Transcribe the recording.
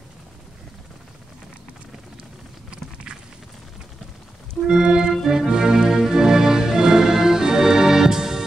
(no speech)